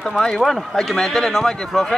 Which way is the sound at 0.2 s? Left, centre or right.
Centre.